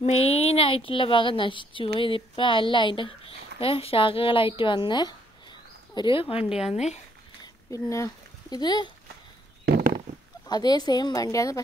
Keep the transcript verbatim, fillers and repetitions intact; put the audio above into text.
മെയിനായിട്ടുള്ള ഭാഗം നശിച്ചു പോയി. ഇതിപ്പോൾ അല്ല, അതിന്റെ ശാഖകളായിട്ട് വന്ന ഒരു വണ്ടിയാണ്. പിന്നെ ഇത് അതേ സെയിം വണ്ടിയാണ്.